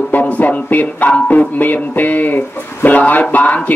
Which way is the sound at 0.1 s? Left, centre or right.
Left.